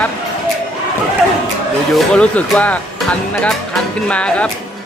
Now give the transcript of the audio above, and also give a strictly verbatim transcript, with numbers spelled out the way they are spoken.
อยู่ๆก็รู้สึกว่าคันนะครับ คันขึ้นมาครับ